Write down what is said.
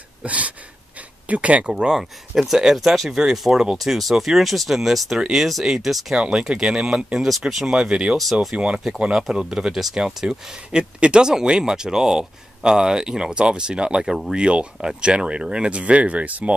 You can't go wrong. It's actually very affordable too. So if you're interested in this, there is a discount link again in the description of my video. So if you want to pick one up at a bit of a discount too. It doesn't weigh much at all. You know, it's obviously not like a real generator, and it's very, very small.